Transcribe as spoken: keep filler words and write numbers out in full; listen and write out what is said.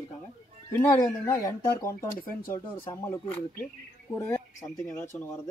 இருக்காங்க. பின்னாடி வந்தீங்கன்னா என்டார்க் ஒன் டுவெண்ட்டி ஃபைவ்னு சொல்லிட்டு ஒரு செம்ம லுக்கில் இருக்குது. கூடவே சம்திங் ஏதாச்சும் ஒன்று வருது.